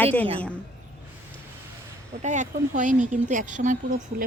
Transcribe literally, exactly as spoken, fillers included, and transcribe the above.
Adenium. ওটা এখন হয়নি, কিন্তু একসময় পুরো ফুলে।